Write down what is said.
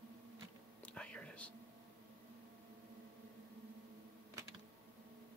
Ah, here it is.